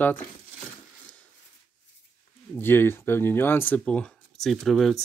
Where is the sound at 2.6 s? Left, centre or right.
Left.